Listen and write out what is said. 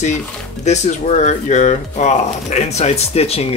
See, this is where your, the inside stitching